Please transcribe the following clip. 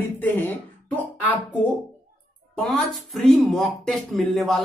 खरीदते हैं तो आपको 5 free mock test मिलने वाला।